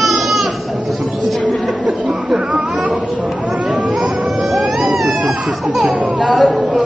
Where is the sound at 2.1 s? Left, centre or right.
Right.